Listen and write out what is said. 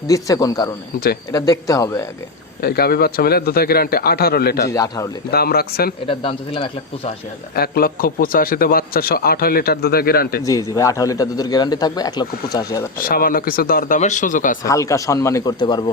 দিচ্ছে কোন কারণে, এটা দেখতে হবে আগে। এই গাভী বাচ্চা মিলে দুধের গ্যারান্টি 18 লিটার। জি, 18 লিটার। দাম রাখছেন? এটার দাম চাচ্ছিলাম 1,85,000। 1,85,000-তে বাচ্চা সহ 18 লিটার দুধের গ্যারান্টি। জি জি ভাই, 18 লিটার দুধের গ্যারান্টি থাকবে, 1,85,000 টাকা। সামান্য কিছু দরদামের সুযোগ আছে, হালকা সম্মানই করতে পারবো।